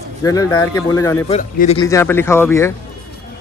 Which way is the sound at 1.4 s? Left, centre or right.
Left.